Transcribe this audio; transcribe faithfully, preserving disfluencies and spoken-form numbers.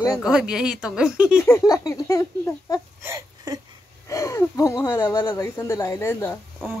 Como que soy viejito, me mira. La Glenda. Vamos a grabar la reacción de la Glenda. Vamos.